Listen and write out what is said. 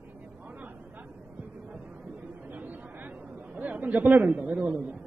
అదే అతను చెప్పలేడంట వేరే వాళ్ళు.